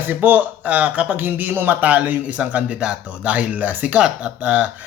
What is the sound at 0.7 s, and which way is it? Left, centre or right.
Speech, right.